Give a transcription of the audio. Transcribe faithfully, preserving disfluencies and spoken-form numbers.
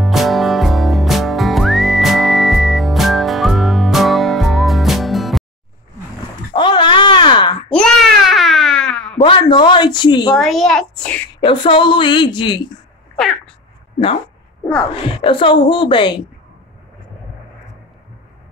Olá! Olá! Boa noite! Boa noite! Eu sou o Luigi. Não? Não. Eu sou o Ruben.